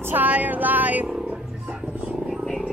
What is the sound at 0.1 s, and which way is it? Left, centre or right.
Speech, right.